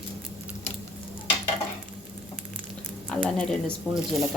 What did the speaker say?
అలానే 2 స్పూన్లు జీలకర్ర.